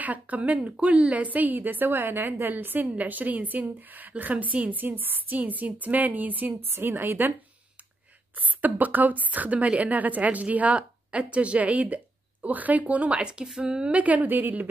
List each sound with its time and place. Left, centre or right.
0.0 s a woman's voice: right
1.2 s a woman's voice: right
6.7 s a woman's voice: right
8.4 s a woman's voice: right
13.2 s speech: right
13.9 s a woman's voice: right